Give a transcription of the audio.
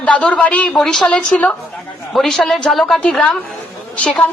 দাদুর বাড়ি বরিশালে ছিল, বরিশালের ঝালকাঠি গ্রাম, সেখান।